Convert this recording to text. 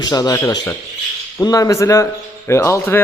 Arkadaşlar. Bunlar mesela 6 veya